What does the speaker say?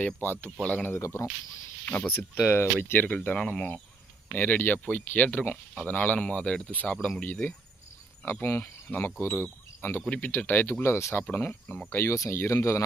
பார்த்து பழகுனதுக்கப்புறம் அப்போ சித்த வைத்தியர்கள்ட்டலாம் நம்ம நேரடியாக போய் கேட்டிருக்கோம். அதனால் நம்ம அதை எடுத்து சாப்பிட முடியுது. அப்போ நமக்கு ஒரு அந்த குறிப்பிட்ட டயத்துக்குள்ளே அதை சாப்பிடணும். நம்ம கைவசம் இருந்ததுனால.